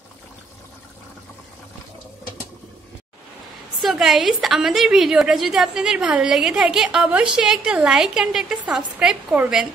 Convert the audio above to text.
So guys, আমাদের ভিডিওটা যদি আপনাদের ভালো লেগে থাকে অবশ্যই একটা লাইক অ্যান্ড একটা সাবস্ক্রাইব করবেন।